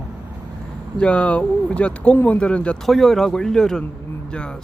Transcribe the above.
이제 공무원들은 이제 토요일하고 일요일은 이제.